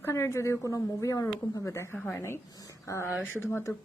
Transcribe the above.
খানের যদিও কোনো মুভি আমার ওরকম ভাবে দেখা হয় নাই, শুধুমাত্র।